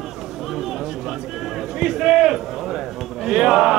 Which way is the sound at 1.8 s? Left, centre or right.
Centre.